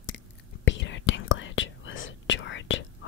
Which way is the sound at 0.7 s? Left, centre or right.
Left.